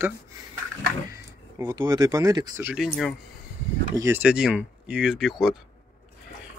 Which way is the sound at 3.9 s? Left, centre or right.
Centre.